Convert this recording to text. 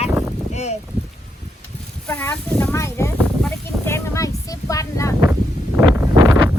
เออ ไปหาซื้อหน่อไม้เด้อ บ่ได้กินแกงหน่อไม้ 10 วันแล้ว